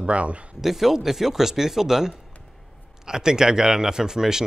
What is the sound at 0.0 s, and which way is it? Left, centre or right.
Speech, right.